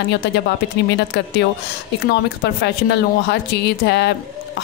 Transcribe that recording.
नहीं होता जब आप इतनी मेहनत करते हो। इकोनॉमिक्स प्रोफेशनल हो, हर चीज़ है।